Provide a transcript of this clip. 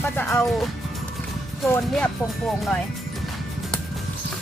ก็จะเอา โคนเนี่ยโป่งๆหน่อย